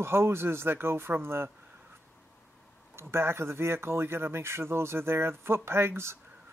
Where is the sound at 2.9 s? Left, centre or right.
Right.